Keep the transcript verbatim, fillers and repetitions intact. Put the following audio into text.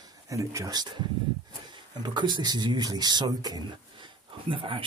And it just, and because this is usually soaking, I've never actually